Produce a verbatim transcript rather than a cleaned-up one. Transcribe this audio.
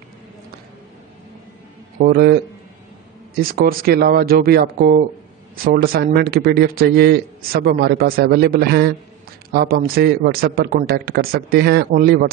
और इस कोर्स के अलावा जो भी आपको सोल्ड असाइनमेंट की P D F चाहिए सब हमारे पास अवेलेबल हैं। आप हमसे व्हाट्सएप पर कांटेक्ट कर सकते हैं। ओनली।